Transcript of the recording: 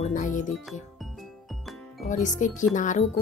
है, ये देखिए। और इसके किनारों को।